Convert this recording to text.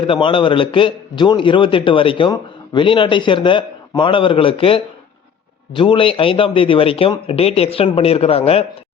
மாணவர்களுக்கு ஜூன் 28 வரைக்கும், வெளிநாட்டை சேர்ந்த மாணவர்களுக்கு ஜூலை 5ஆம் தேதி வரைக்கும் டேட் எக்ஸ்டெண்ட் பண்ணியிருக்கிறாங்க.